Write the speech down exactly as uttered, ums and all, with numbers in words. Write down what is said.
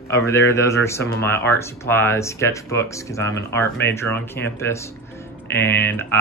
Over there, those are some of my art supplies, sketchbooks, because I'm an art major on campus, and